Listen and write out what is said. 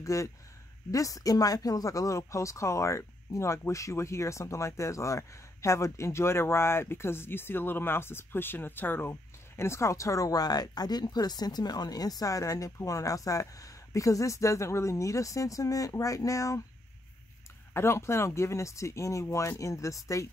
Good. This, in my opinion, looks like a little postcard, you know, like wish you were here or something like that, or have a enjoy the ride, because you see the little mouse is pushing a turtle, and it's called Turtle Ride. I didn't put a sentiment on the inside and I didn't put one on the outside because this doesn't really need a sentiment right now. I don't plan on giving this to anyone in the state.